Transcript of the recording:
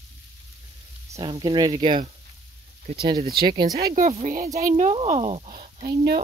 So I'm getting ready to go tend to the chickens. Hi, girlfriends. I know.